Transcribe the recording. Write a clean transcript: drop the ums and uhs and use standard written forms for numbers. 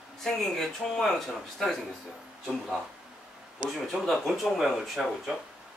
생긴 게 총 모양처럼 비슷하게 생겼어요. 전부 다. 보시면 전부 다 권총 모양을 취하고 있죠.